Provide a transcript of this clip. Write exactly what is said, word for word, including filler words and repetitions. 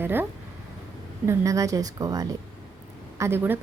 నున్నగా చేసుకోవాలి. అది కూడా.